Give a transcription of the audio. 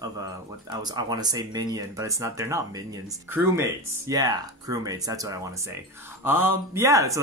what I want to say minion, but it's not, they're not minions. Crewmates, yeah, crewmates, that's what I want to say. Yeah, so.